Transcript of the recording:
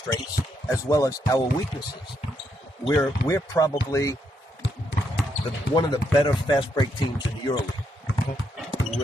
Strengths as well as our weaknesses. We're probably one of the better fast break teams in the EuroLeague.